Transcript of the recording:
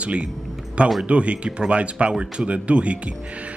Power doohickey provides power to the doohickey.